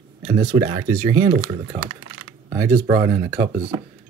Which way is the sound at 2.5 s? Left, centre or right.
Centre.